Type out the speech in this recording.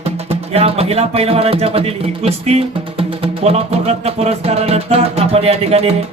या महिला पैलवानांच्या मधील ही कुस्ती कोल्हापूर रत्न पुरस्कारानंतर आपण या ठिकाणी.